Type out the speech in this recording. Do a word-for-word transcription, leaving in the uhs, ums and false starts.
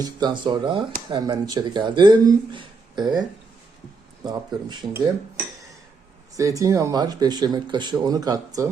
Geçtikten sonra hemen içeri geldim ve ne yapıyorum şimdi? Zeytinyağım var, beş yemek kaşığı, onu kattım.